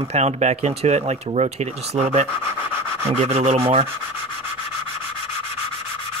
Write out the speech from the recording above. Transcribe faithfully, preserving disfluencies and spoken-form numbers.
Compound back into it. I like to rotate it just a little bit and give it a little more.